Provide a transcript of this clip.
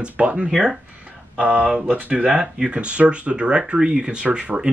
Button here. Let's do that. You can search the directory. You can search for